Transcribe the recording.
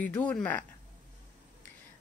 بدون ماء.